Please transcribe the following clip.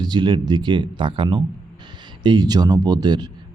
ঝিলের দিকে তাকানো এই জনপদের।